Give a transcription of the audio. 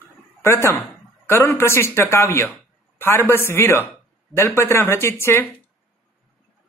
પ્રથમ કરુણ પ્રશિષ્ટ કાવ્ય ફારબસ વીર દલપતરામ રચિત છે.